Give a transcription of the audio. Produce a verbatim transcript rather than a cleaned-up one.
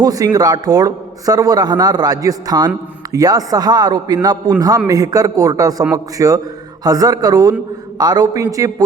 सिंग राठोड, सर्व राहणार राजस्थान. या सहा आरोपींना पुन्हा मेहकर कोर्टासमक्ष हजर करून आरोपींची.